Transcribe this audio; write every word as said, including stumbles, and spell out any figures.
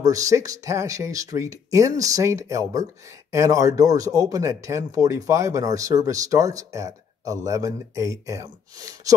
Six Taché Street in Saint Albert, and our doors open at ten forty-five and our service starts at eleven A M. So